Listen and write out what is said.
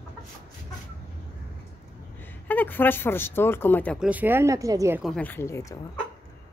هذاك فراش فرشتو لكم ما تاكلوش فيها الماكلة ديالكم فين خليتوها.